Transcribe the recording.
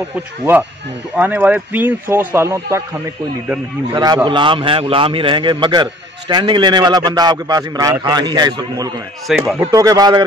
कुछ हुआ तो आने वाले 300 सालों तक हमें कोई लीडर नहीं मिलेगा। सर आप गुलाम हैं, गुलाम ही रहेंगे, मगर स्टैंडिंग लेने वाला बंदा आपके पास इमरान खान ही है इस वक्त मुल्क में। सही बात। भुट्टो के बाद अगर।